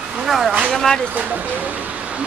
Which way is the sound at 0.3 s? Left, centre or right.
Centre.